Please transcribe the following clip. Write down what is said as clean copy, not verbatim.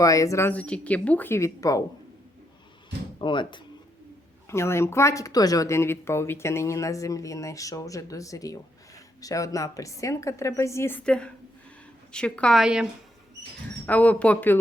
Зразу тільки бух і відпав. От. Але кватік теж один відпав, Вітя нині на землі знайшов, вже дозрів. Ще одна апельсинка треба з'їсти. Чекає. А о, попіл.